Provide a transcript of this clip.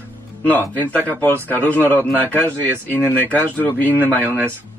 No, więc taka Polska różnorodna, każdy jest inny, każdy lubi inny majonez.